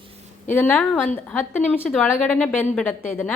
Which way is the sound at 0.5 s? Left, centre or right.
Centre.